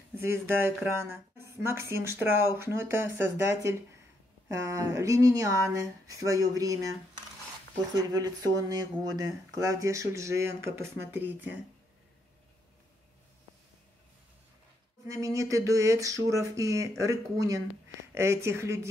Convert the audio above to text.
Звезда экрана. Максим Штраух, ну это создатель Ленинианы в свое время, послереволюционные годы. Клавдия Шульженко, посмотрите. Знаменитый дуэт Шуров и Рыкунин. Этих людей.